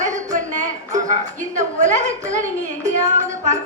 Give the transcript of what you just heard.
அழகு பெண்ண இந்த உலகத்துல நீங்க எங்கேயாவது.